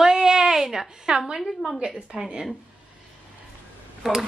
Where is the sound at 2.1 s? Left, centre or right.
Centre.